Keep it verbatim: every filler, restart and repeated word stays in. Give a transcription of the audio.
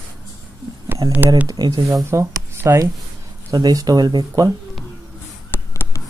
And here it, it is also psi, so these two will be equal.